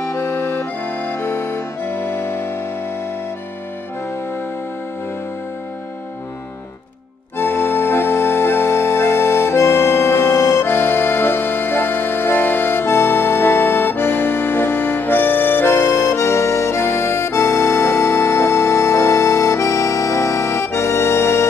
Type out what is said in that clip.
(no speech)